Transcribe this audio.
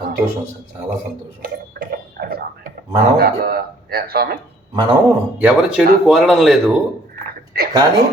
సంతోషం సార్, చాలా సంతోషం. స్వామి. మనం స్వామి మనం ఎవరి చెడు కోరడం లేదు, కానీ.